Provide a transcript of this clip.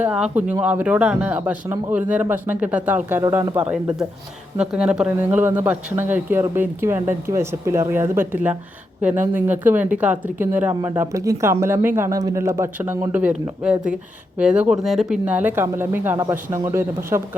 ആ കുഞ്ഞുങ്ങൾ അവരോടാണ് ഭക്ഷണം, ഒരു നേരം ഭക്ഷണം കിട്ടാത്ത ആൾക്കാരോടാണ് പറയേണ്ടത് എന്നൊക്കെ ഇങ്ങനെ പറയുന്നത്. നിങ്ങൾ വന്ന് ഭക്ഷണം കഴിക്കുക പറയുമ്പോൾ എനിക്ക് വേണ്ട, എനിക്ക് വിശപ്പില്ല, അറിയാതെ പറ്റില്ല, കാരണം നിങ്ങൾക്ക് വേണ്ടി കാത്തിരിക്കുന്ന ഒരു അമ്മ ഉണ്ട്. അപ്പോഴേക്കും കമലമ്മയും കാണാൻ പിന്നുള്ള ഭക്ഷണം കൊണ്ട് വരുന്നു. വേദ കൊടുന്നതിന്റെ പിന്നാലെ കമലമ്മയും കാണാൻ ഭക്ഷണം കൊണ്ട് വരുന്നു. പക്ഷെ.